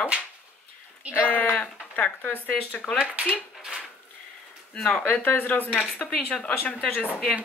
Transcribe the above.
Tak, to jest tej jeszcze kolekcji. No, to jest rozmiar 158, też jest większy.